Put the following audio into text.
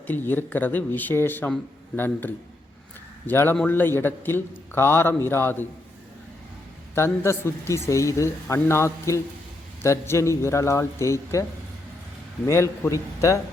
இருக்கிறது விசேஷம் நன்று. ஜலமுள்ள இடத்தில் காரம் இராது. தந்த சுத்தி செய்து அண்ணாக்கில் தர்ஜனி விரலால் தேய்க்க மேல் குறித்த.